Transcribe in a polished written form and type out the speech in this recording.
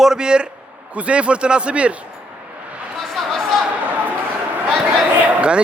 1, Kuzey Fırtınası 1. Gani.